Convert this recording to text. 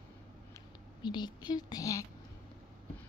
มีเด็กอื้อแตก